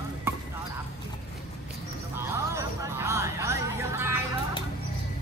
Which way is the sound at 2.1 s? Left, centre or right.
Centre.